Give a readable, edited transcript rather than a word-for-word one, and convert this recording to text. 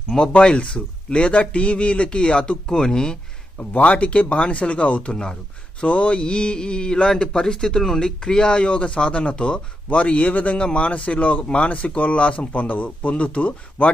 Mobiles లేదా టీవీలకి అతుక్కొని వాటికే బానిసలుగా అవుతున్నారు. సో ఇలాంటి పరిస్థితుల నుండి క్రియాయోగ సాధనతో వారు ఏ విధంగా మానసికోల్లాసం పొందుతూ వాటి.